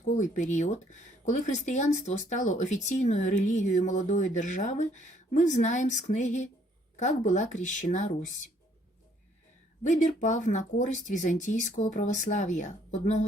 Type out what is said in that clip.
Період, коли християнство стало офіційною релігією молодої держави, ми знаємо з книги «Как была крещена Русь». Вибір пав на користь візантійського православ'я, одного.